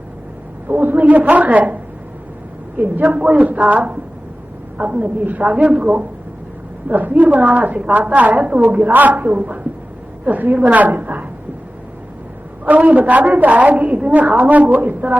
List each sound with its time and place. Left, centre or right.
0.7 s a woman's voice: right
6.8 s a woman's voice: right
12.6 s a woman's voice: right